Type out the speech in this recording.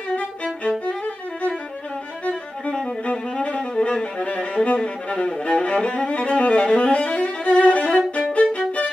(no speech)